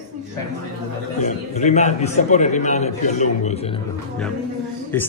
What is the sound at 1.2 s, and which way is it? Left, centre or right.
A man's voice, centre.